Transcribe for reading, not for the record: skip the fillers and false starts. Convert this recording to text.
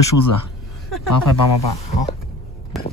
数字啊，8块8毛8，好。